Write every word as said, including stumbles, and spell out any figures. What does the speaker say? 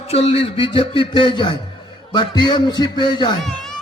চল্লিশ বিজেপি পেয়ে যায় বা টিএমসি পেয়ে যায়।